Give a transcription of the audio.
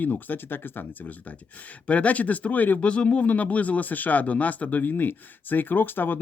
Війну. Кстати, так і станеться в результаті. Передача дестроєрів безумовно наблизила США до нас та до війни. Цей крок став одним.